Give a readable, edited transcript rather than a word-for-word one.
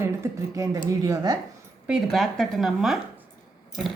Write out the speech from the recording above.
எடுத்துகிட்ருக்கேன் இந்த வீடியோவை. இப்போ இது பேக் தட்டு நம்ம.